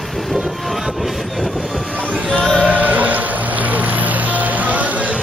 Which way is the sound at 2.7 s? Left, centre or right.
Right.